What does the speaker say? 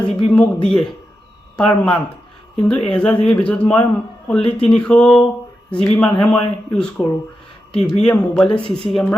GB মোক দিয়ে per month, কিন্তু 1000 জিবিৰ ভিতৰত মই অনলি 300 জিবি মানহে মই ইউজ কৰোঁ। টিভিয়ে, মোবাইলে, CC camera.